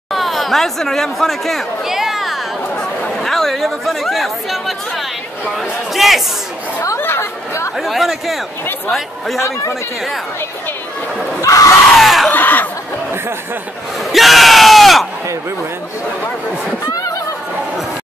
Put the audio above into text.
Madison, are you having fun at camp? Yeah. Allie, are you having fun at camp? So much fun. Yes! Oh my God. Are you having fun at camp? What? Are you having fun at camp? Yeah. Yeah! Yeah! Hey, we win.